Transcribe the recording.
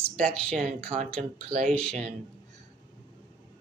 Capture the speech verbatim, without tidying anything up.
Introspection, contemplation.